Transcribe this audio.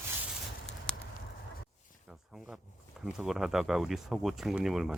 자, 성갑 탐색을 하다가 우리 서구 친구님을